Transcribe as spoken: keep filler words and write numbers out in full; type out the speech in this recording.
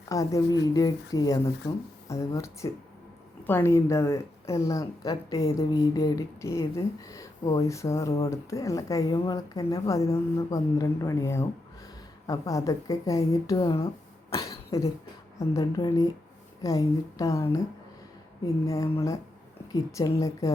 ആദ്യം video edit ചെയ്യാൻ നിൽക്കും. അത് കുറച്ച് പണിയുണ്ടത്. എല്ലാം കട്ട് ചെയ്ത് വീഡിയോ എഡിറ്റ് ചെയ്ത് വോയിസ് ഓവർ കൊടുത്ത് എല്ലാം കഴിയുമ്പോഴൊക്കെ തന്നെ പതിനൊന്ന് പന്ത്രണ്ട് മണിയാവും. അപ്പോൾ അതൊക്കെ കഴിഞ്ഞിട്ട് വേണം, ഒരു പന്ത്രണ്ട് മണി കഴിഞ്ഞിട്ടാണ് പിന്നെ നമ്മളെ കിച്ചണിലൊക്കെ.